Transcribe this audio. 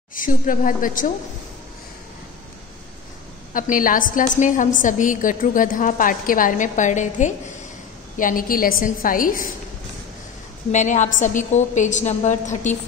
सुप्रभात बच्चों, अपने लास्ट क्लास में हम सभी गटरू गधा पाठ के बारे में पढ़ रहे थे, यानी कि लेसन 5। मैंने आप सभी को पेज नंबर 34।